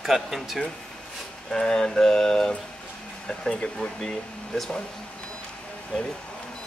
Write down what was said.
Cut into, and I think it would be this one, maybe.